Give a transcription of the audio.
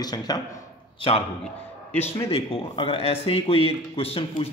संख्या 4 होगी। इसमें देखो अगर ऐसे ही कोई एक क्वेश्चन पूछ।